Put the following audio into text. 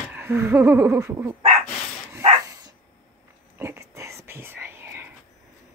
Look at this piece right here.